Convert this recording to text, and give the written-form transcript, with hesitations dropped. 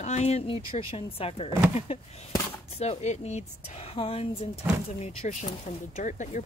Giant nutrition sucker. So it needs tons and tons of nutrition from the dirt that you're